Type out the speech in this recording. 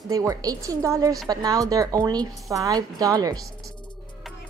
They were $18, but now they're only $5.